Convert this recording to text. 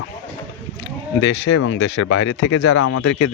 দেশে এবং দেশের বাইরে থেকে যারা আমাদেরকে।